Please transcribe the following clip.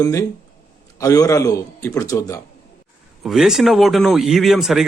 ఉంది. ఆ వివరాలు ఇప్పుడు చూద్దాం. వేసిన ఓటును ఈవీఎం సరిగా